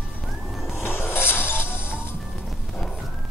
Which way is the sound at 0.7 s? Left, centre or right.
Left.